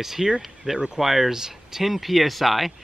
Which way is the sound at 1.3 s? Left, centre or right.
Centre.